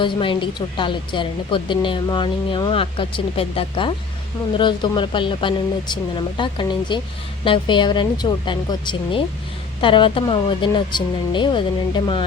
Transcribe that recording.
రోజు మా ఇంటికి చుట్టాలు వచ్చారండి. పొద్దున్నే మార్నింగ్ ఏమో అక్క వచ్చింది, పెద్ద అక్క. ముందు రోజు తుమ్మలపల్లిలో పని ఉండి వచ్చింది అనమాట. అక్కడి నుంచి నాకు ఫేవర్ అని చూడటానికి వచ్చింది. తర్వాత మా వదిన వచ్చిందండి. వదిన అంటే మా